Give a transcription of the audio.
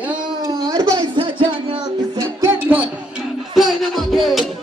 Yeah, advice Johnny represent. Ken Cut. Sign him again.